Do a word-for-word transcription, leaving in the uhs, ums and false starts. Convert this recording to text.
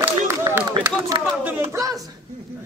Et toi, tu parles de mon blaze.